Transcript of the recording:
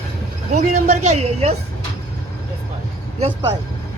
Bogie number क्या है? S5.